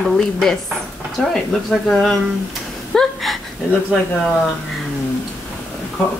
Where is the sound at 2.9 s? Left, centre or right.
Centre.